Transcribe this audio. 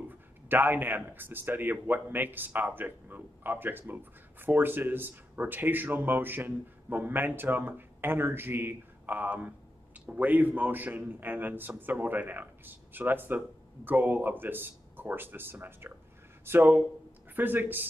Dynamics, the study of what makes objects move. Forces, rotational motion, momentum, energy, wave motion, and then some thermodynamics. So that's the goal of this course this semester. So physics.